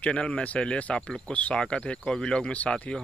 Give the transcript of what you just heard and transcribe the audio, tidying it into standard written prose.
Channel मैं शैलेश, आप लोग को स्वागत है एक और व्लॉग में। साथियों।